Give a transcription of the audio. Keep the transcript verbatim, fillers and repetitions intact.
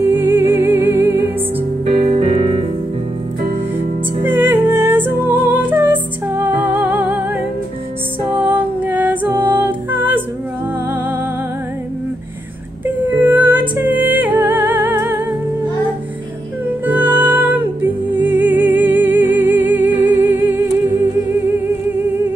Tale as old as time, song as old as rhyme, Beauty and the Beast.